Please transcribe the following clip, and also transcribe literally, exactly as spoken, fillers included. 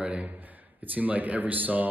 It seemed like every song.